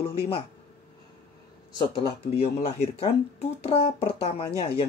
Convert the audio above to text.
Setelah beliau melahirkan putra pertamanya yang